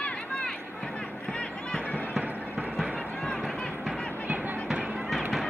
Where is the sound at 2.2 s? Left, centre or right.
Right.